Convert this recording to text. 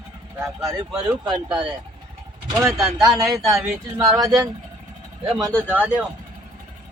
ઘરે ફર્યું કંટાળે. હવે ધંધા નહીં તાર વેચી જ મારવા દે ને. એ મને તો જવા દે.